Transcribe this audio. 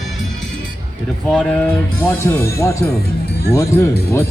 For the water, water. Water.